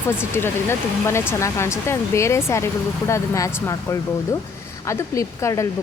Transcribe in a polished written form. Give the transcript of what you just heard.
Opposite ಇರೋದ್ರಿಂದ ತುಂಬಾ ಚೆನ್ನಾಗಿ ಕಾಣಿಸುತ್ತೆ. ಆ್ಯಂಡ್ ಬೇರೆ ಸ್ಯಾರಿಗಳಿಗೂ ಕೂಡ ಅದು ಮ್ಯಾಚ್ ಮಾಡ್ಕೊಳ್ಬೋದು. ಅದು ಫ್ಲಿಪ್ಕಾರ್ಟಲ್ಲಿ.